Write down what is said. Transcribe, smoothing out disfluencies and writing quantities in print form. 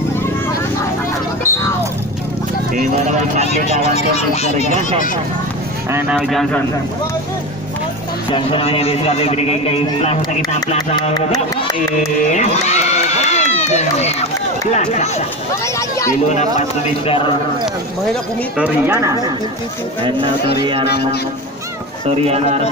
Inbound by Pandikawan to Mr. Johnson. And now Johnson. Johnson ang kanyang diskarte, binigay kay Plaza sa gitna. Plaza. Yes. Plaza. Diluna pass to Mr. Toriana. And now Toriana. Toriana.